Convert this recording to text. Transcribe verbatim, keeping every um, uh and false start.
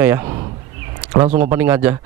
Ya. Langsung opening aja.